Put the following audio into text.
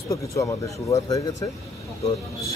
কিছু আমাদের শুরুয়াত হয়ে গেছে। তো।